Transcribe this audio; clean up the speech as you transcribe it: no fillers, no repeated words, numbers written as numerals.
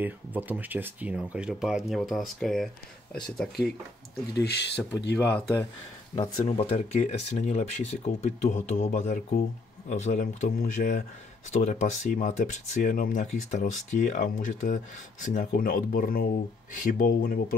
O tom štěstí. No. Každopádně otázka je, jestli taky, když se podíváte na cenu baterky, jestli není lepší si koupit tu hotovou baterku, vzhledem k tomu, že s tou repasí máte přeci jenom nějaké starosti a můžete si nějakou neodbornou chybou nebo